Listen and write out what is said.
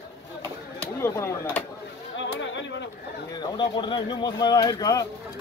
முள்ளு ஒர்க் பண்ண முடியல. நீங்கள் ரவுண்டாக போட்டுனா இன்னும் மோசமாக தான் ஆயிருக்கா.